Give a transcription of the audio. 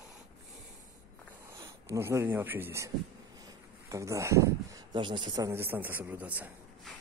Нужны ли они вообще здесь, когда должна социальная дистанция соблюдаться?